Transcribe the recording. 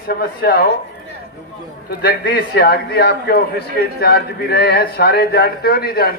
समस्या हो तो जगदीश सिहाग जी आपके ऑफिस के इंचार्ज भी रहे हैं, सारे जानते हो नहीं जानते?